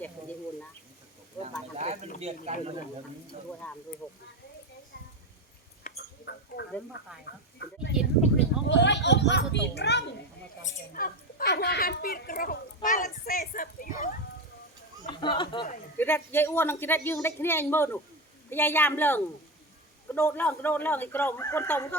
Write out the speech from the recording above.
ยายอ้วนนะ มันเบียดกัน รวยห้ามรวยหก กิน โอ้ย ออกมาปีกร่อง อาหารปีกร่อง ปลาลักเซสับ គេរត់យាយអួននឹងគេរត់យើងដេចគ្នាអញមើលនោះ พยายามឡើង กระโดดឡើង กระโดดឡើង ไอ้ក្រមកូនតូចក៏